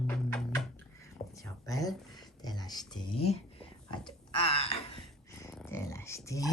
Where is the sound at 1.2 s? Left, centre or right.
Centre.